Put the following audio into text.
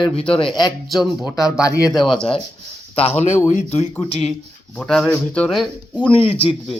ভিতরে একজন ভোটার বাড়িয়ে দেওয়া যায়, তাহলে ওই 2 কোটি ভোটারের ভিতরে উনি জিতবে।